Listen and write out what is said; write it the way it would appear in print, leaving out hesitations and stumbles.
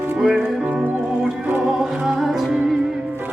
왜 보려 하지?